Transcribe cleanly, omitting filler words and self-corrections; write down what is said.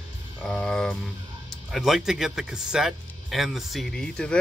I'd like to get the cassette and the CD to